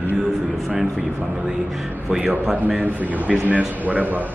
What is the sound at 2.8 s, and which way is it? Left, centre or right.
Speech, right.